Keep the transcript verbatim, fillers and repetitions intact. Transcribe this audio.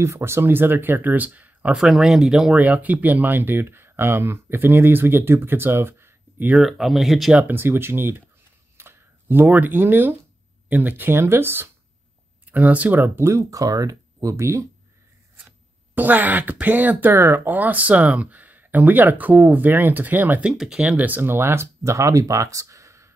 Or some of these other characters. Our friend Randy, don't worry, I'll keep you in mind, dude. Um, if any of these we get duplicates of, you're I'm gonna hit you up and see what you need. Lord Inu in the canvas. And let's see what our blue card will be. Black Panther, awesome. And we got a cool variant of him. I think the canvas in the last, the hobby box.